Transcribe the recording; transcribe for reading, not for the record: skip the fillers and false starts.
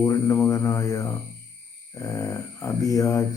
ഹൂറിന്റെ മകനായ അബിയാ.